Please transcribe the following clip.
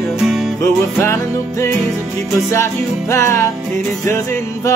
But we're finding new things that keep us occupied, and it doesn't involve.